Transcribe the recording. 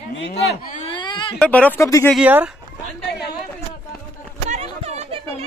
बर्फ कब दिखेगी यार?